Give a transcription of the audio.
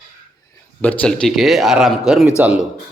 बरं चल ठीक आहे, आराम कर, मी चाललो.